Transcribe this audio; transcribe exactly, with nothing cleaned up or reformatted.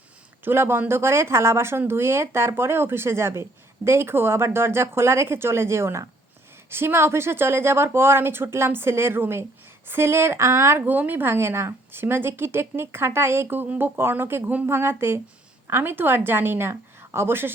চুলা বন্ধ করে থালা বাসন ধুয়ে তারপরে অফিসে যাবে। দেখো আবার দরজা খোলা রেখে চলে যেও না। সীমা অফিসে চলে যাবার পর আমি ছুটলাম ছেলের রুমে। ছেলের আর ঘুমই ভাঙে না। সীমা যে কী টেকনিক খাটায় এই কুম্ভকর্ণকে ঘুম ভাঙাতে আমি তো আর জানি না। অবশেষে।